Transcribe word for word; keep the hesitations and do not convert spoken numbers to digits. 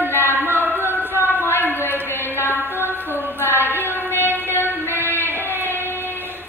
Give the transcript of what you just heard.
Là mẫu gương cho mọi người về lòng tôn sùng và yêu mến Đức Mẹ.